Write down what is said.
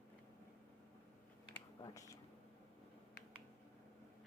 Zobaczcie.